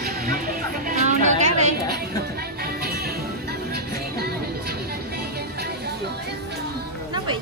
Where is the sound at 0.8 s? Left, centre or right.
Right.